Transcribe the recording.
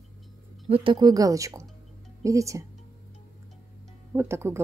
Вот такую галочку. Видите? Вот такую галочку.